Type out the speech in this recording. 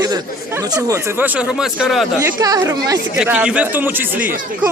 Ну чого? Це ваша громадська рада. Яка громадська рада? І ви в тому числі.